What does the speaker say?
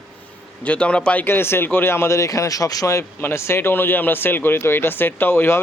যেহেতু আমরা পাইকারি সেল করি, আমাদের এখানে সবসময় মানে সেট অনুযায়ী আমরা সেল করি, তো এটা সেটটাও ওইভাবে।